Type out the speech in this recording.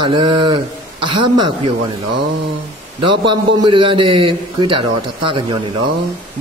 လၢအဟါမၢ်ကွံာ်အဂီၢ်န့ၣ်လီၤ. ဒီးပှၤပိာ်မုၣ်တဂၤန့ၣ် ဃ့တၢ်ဒီးတၢ်သးကညီၤန့ၣ်လီၤ.